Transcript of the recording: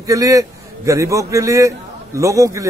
के लिए, गरीबों के लिए, लोगों के लिए।